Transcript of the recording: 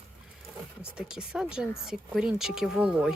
Ось такі саджанці, корінчики вологі.